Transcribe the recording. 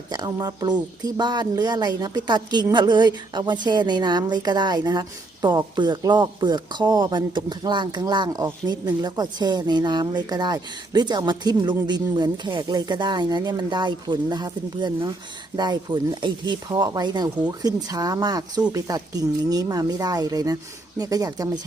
จะเอามาปลูกที่บ้านหรืออะไรนะไปตัดกิ่งมาเลย เอามาแช่ในน้ำไว้ก็ได้นะคะปอกเปลือกลอกเปลือกข้อมันตรงข้างล่างข้างล่างออกนิดนึงแล้วก็แช่ในน้ำไว้ก็ได้ หรือจะเอามาทิ่มลงดินเหมือนแขกเลยก็ได้นะเนี่ยมันได้ผลนะคะเพื่อนๆเนาะได้ผลไอ้ที่เพาะไว้นะโอ้โหขึ้นช้ามากสู้ไปตัดกิ่งอย่างนี้มาไม่ได้เลยนะเนี่ยก็อยากจะมา